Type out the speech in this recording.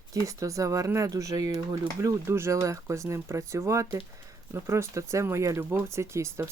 Тісто заварне, дуже я його люблю, дуже легко з ним працювати. Ну просто це моя любов, це тісто.